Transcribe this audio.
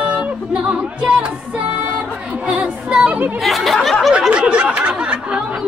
No quiero ser esa mujer.